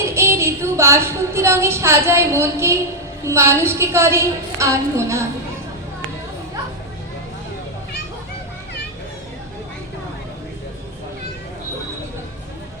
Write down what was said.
এই ঋতু বাসন্তী রঙে সাজায় মনকে, মানুষকে করে আনমনা।